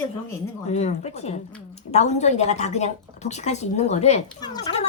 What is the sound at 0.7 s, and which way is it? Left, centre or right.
A woman's voice, left.